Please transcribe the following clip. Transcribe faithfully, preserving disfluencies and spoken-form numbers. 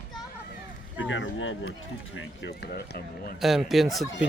They got a World War Two tank here, but I, I'm one. M pięćset.